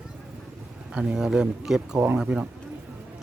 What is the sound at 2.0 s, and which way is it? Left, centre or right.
Speech, right.